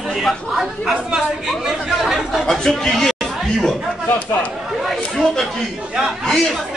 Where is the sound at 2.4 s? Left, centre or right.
Centre.